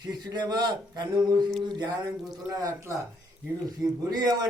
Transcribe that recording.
శిష్యుడేమో కన్ను మూసిండు ధ్యానం కూర్చున్నాడు. అట్లా ఇటు గురి ఏమంటే.